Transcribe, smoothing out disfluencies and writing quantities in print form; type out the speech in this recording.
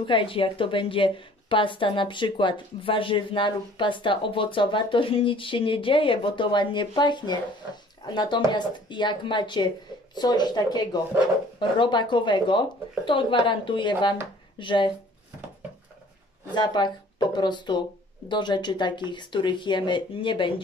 Słuchajcie, jak to będzie pasta na przykład warzywna lub pasta owocowa, to nic się nie dzieje, bo to ładnie pachnie. Natomiast jak macie coś takiego robakowego, to gwarantuję Wam, że zapach po prostu do rzeczy takich, z których jemy, nie będzie.